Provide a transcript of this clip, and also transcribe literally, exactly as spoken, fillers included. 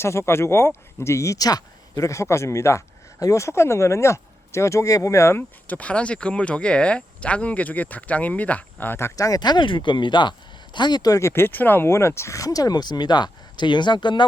차 솎아주고 이제 이 차 이렇게 솎아줍니다. 요 솎았는 거는요, 제가 저게 보면 저 파란색 건물 저게 작은 게 저게 닭장입니다. 아, 닭장에 닭을 줄 겁니다. 닭이 또 이렇게 배추나 무는 참 잘 먹습니다. 제 영상 끝나고.